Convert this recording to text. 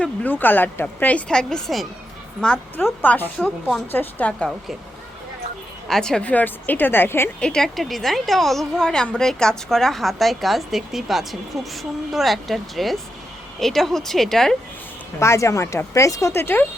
Blue কালারটা price থাকবে same, মাত্র 550 টাকা। ওকে, আচ্ছা ভিউয়ার্স, এটা দেখেন, এটা একটা ডিজাইন, এটা all over embroidery কাজ করা, হাতায় কাজ, দেখতেই পাচ্ছেন খুব সুন্দর একটা ড্রেস। এটা হচ্ছে এটার পায়জামাটা। প্রাইস কত এটার?